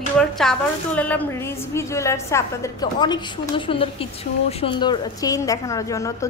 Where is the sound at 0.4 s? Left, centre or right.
Centre.